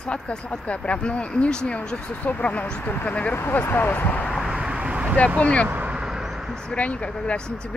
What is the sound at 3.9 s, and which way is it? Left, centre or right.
Speech, left.